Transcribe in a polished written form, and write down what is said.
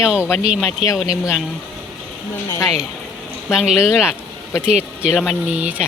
ยววันนี้มาเที่ยวในเมือง เมืองไหน ใช่ เมืองเลอหลักประเทศเยอรมนีจ้ะ